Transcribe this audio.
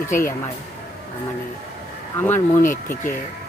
এটাই আমার মানে আমার মনের থেকে।